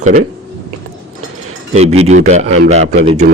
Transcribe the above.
করে। এই ভিডিওটা আমরা আপনাদের জন্য।